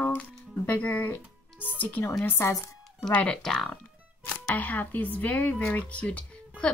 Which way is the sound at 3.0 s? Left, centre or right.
Centre.